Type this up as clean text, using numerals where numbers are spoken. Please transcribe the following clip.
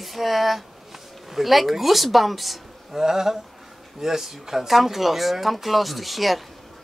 Like goosebumps. Yes, you can. Come close, come close to here.